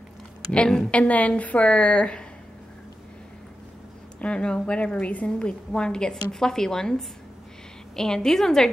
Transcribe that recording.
And then for, I don't know, whatever reason, we wanted to get some fluffy ones. And these ones are